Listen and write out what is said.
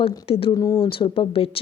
ಅಂತಿದ್ರು ಒಂದು ಸ್ವಲ್ಪ ಬೆಚ್ಚ.